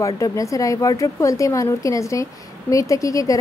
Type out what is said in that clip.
Wardrobe नजर आई। Wardrobe खोलते माहनूर की नज़रें मीर तकी के।